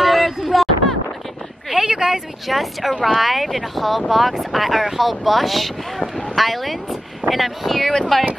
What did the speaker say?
Hey you guys, we just arrived in Holbox Island, and I'm here with my